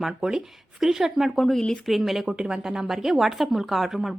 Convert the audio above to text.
ಮಾಡ್ಕೊಳ್ಳಿ. ಸ್ಕ್ರೀನ್ಶಾಟ್ ಮಾಡಿಕೊಂಡು ಇಲ್ಲಿ ಸ್ಕ್ರೀನ್ ಮೇಲೆ ಕೊಟ್ಟಿರುವಂಥ ನಂಬರ್ಗೆ ವಾಟ್ಸಪ್ ಮೂಲಕ ಆರ್ಡರ್ ಮಾಡ್ಬೋದು.